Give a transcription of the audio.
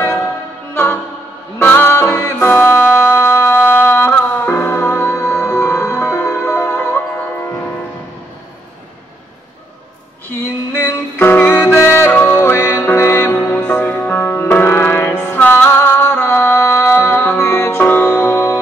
나는 있는 그대로의 내 모습 날 사랑해줘.